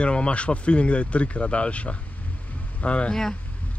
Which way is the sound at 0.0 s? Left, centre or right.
Left.